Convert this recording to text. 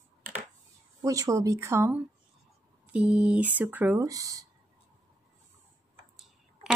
which will become the sucrose.